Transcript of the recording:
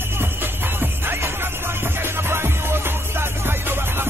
Now you come once again in a brand new old school style because you know.